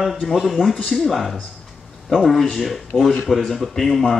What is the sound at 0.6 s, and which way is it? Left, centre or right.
Speech, right.